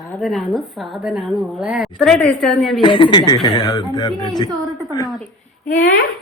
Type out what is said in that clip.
സാധനാണ് സാധനാണ് മോളെ. ഇത്ര ടേസ്റ്റാന്ന് ഞാൻ വിചാരിച്ചില്ല. ചോറിട്ട് തന്നാ മതി. ഏ?